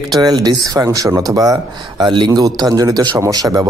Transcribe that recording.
Erectile dysfunction অথবা লিঙ্গ উত্থানজনিত সমস্যা।